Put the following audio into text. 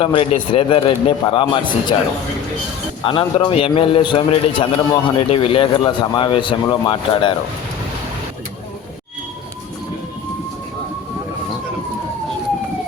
రెడ్డి శ్రీధర్ రెడ్డిని పరామర్శించారు. అనంతరం ఎమ్మెల్యే సోమిరెడ్డి చంద్రమోహన్ రెడ్డి విలేకరుల సమావేశంలో మాట్లాడారు.